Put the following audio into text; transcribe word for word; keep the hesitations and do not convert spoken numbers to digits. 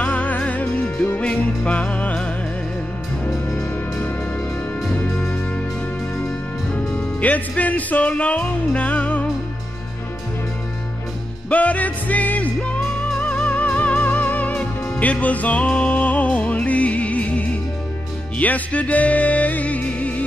I'm doing fine. It's been so long now, but it seems like it was only yesterday.